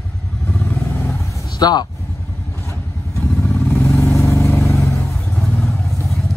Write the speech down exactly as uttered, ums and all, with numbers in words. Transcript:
Stop.